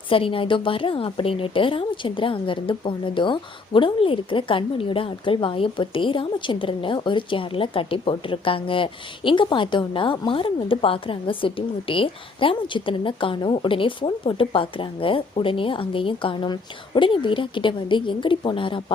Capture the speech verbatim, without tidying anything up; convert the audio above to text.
சரி நான் இதோ வரேன் அப்படின்னுட்டு ராமச்சந்திரன் அங்கேருந்து போனதும் குடோனில் இருக்கிற கண்மணியோட ஆட்கள் வாயை பொத்தி ராமச்சந்திரனை ஒரு சேர்ல கட்டி போட்டிருக்காங்க. இங்கே பார்த்தோன்னா மாறன் வந்து பார்க்குறாங்க, சுட்டி மூட்டி ராமச்சந்திரனை காணும். உடனே ஃபோன் போட்டு பார்க்குறாங்க, உடனே அங்கேயும் காணும். உடனே வீரா கிட்ட வந்து எங்கடி போனாராப்பா?